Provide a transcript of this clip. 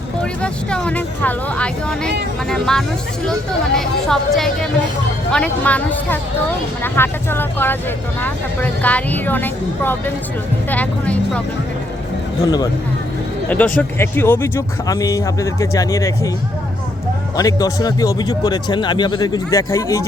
পরিবেশটা অনেক ভালো। আগে অনেক মানে মানুষ ছিল তো, মানে সব জায়গায় মানে অনেক মানুষ থাকতো, মানে হাঁটা চলা করা যেত না, তারপরে গাড়ির অনেক প্রবলেম ছিল, কিন্তু এখন এই প্রবলেমটা নেই। ধন্যবাদ। দর্শক, একটি অভিযোগ আমি আপনাদেরকে জানিয়ে রাখি, অনেক দর্শনার্থী অভিযোগ করেছেন, আমি আপনাদেরকে কিছু দেখাই। এই যে।